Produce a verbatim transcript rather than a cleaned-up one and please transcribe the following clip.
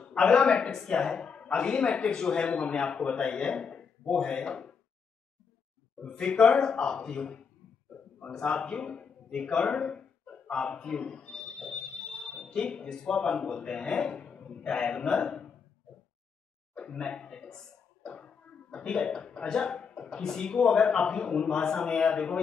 अगला मैट्रिक्स क्या है? अगली मैट्रिक्स जो है वो हमने आपको बताई है, वो है विकर्ण आव्यूह। कौन सा आव्यूह? विकर्ण आव्यूह, ठीक, जिसको अपन बोलते हैं डायगोनल मैट्रिक्स, ठीक है। अच्छा, किसी को अगर अपनी उन भाषा में या देखो।